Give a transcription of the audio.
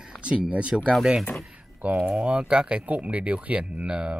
Chỉnh chiều cao đèn, có các cái cụm để điều khiển.